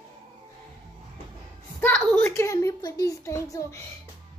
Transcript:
Stop looking at me put these things on.